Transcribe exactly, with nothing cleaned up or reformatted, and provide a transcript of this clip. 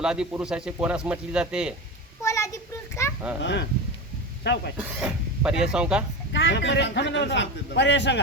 पोलादी पुरुष असे कोणास म्हटली जाते? पोलादी पुरुष का? हा. हा. सावकाश. पर्याय सांगू का? हा, पर्याय- थांबा, थांबा, थांबा. पर्याय सांगा.